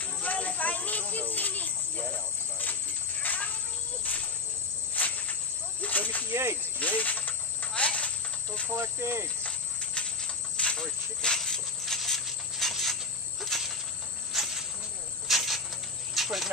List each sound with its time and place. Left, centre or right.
0.0 s snake: left
1.3 s a sound: left
4.9 s cricket: left
5.8 s snake: left
8.7 s cricket: right
9.4 s cricket: centre
12.3 s a sound: centre
13.4 s cricket: centre